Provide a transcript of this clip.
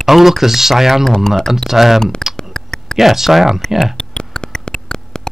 Oh, look, there's a cyan one there. And, yeah, cyan, yeah.